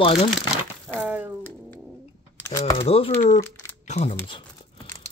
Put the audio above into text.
Item. Those are condoms.